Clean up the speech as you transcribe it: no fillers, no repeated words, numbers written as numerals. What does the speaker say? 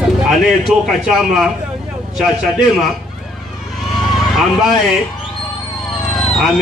Anayetoka chama cha Chadema ambaye.